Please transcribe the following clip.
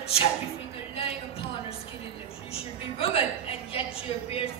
Chubby finger laying upon her skinny lips. She should be woman, and yet she appears.